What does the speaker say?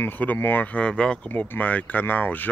Goedemorgen, welkom op mijn kanaal.